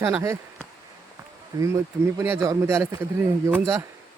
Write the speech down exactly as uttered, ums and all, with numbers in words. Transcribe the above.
छान आहे. तुम्ही मग तुम्ही पण या जवारमध्ये आले तर कधीतरी येऊन जा.